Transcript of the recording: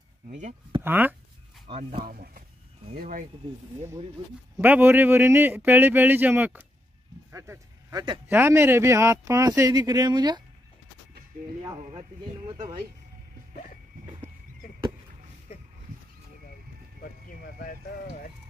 मुझे? हाँ। आंधा मैं। मुझे वाइट दिख रही है भूरी भूरी। बा भूरी भूरी नहीं, पहली पहली चमक। हट हट हट। यार मेरे भी हाथ पाँव से ही दिख रहे हैं मुझे। पेलिया होगा तुझे इनमें तो भाई। पक्की मजा है तो।